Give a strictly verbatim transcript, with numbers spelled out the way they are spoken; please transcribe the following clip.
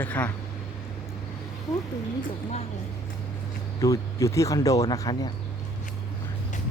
ค่ะ โอ้ปีนี้ดกมากเลย ดูอยู่ที่คอนโดนะคะเนี่ย